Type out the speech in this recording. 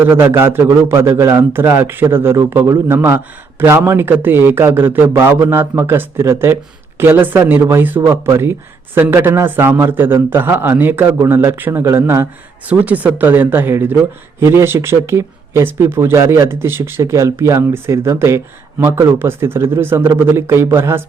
ಅಕ್ಷರದ ಗಾತ್ರಗಳು, ಪದಗಳ ಅಂತರ, ಅಕ್ಷರದ ರೂಪಗಳು ನಮ್ಮ ಪ್ರಾಮಾಣಿಕತೆ, ಏಕಾಗ್ರತೆ, ಭಾವನಾತ್ಮಕ ಸ್ಥಿರತೆ, ಕೆಲಸ ನಿರ್ವಹಿಸುವ ಪರಿ, ಸಂಘಟನಾ ಸಾಮರ್ಥ್ಯದಂತಹ ಅನೇಕ ಗುಣಲಕ್ಷಣಗಳನ್ನು ಸೂಚಿಸುತ್ತದೆ ಅಂತ ಹೇಳಿದರು. ಹಿರಿಯ ಶಿಕ್ಷಕಿ SP Poojary, ಅತಿಥಿ ಶಿಕ್ಷಕಿ ಅಲ್ಪಿಯಾ ಅಂಗಡಿ ಸೇರಿದಂತೆ ಮಕ್ಕಳು ಉಪಸ್ಥಿತರಿದ್ದರು. ಈ ಸಂದರ್ಭದಲ್ಲಿ ಕೈಬರಹ.